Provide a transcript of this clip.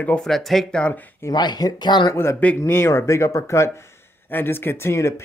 Go for that takedown. He might counter it with a big knee or a big uppercut and just continue to